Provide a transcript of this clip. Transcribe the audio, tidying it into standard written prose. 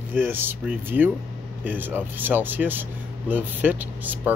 This review is of Celsius Livfit